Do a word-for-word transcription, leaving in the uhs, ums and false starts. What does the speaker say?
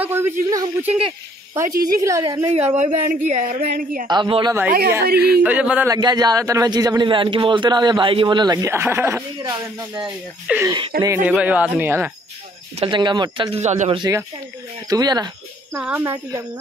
कोई भी चीज ना हम पूछेंगे, भाई चीज ही खिला दे यार। नहीं यार भाई बहन की है यार, बहन की है। अब बोला भाई की है, मुझे पता लग गया ज्यादातर मैं चीज अपनी बहन की बोलते ना, अब ये भाई की बोलने लग गया। नहीं नहीं कोई बात नहीं यार, चल चंगा मोट, चल तू चल जा फिर, ठीक है? तू भी जाना। ना मैं क्यों जाऊंगा।